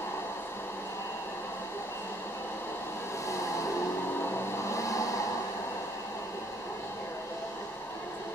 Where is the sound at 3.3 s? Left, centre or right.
Left.